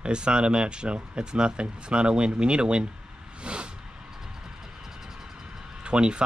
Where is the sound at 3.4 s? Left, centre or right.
Right.